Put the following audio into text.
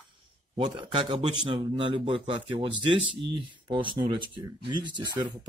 Вот как обычно на любой вкладке, вот здесь и по шнурочке. Видите, сверху.